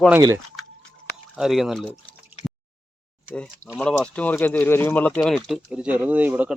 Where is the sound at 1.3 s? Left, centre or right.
Centre.